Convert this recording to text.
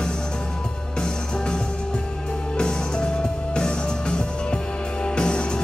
(no speech)